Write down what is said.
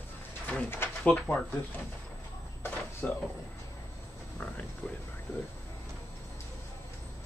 Let me bookmark this one. So, all right, go ahead back to there.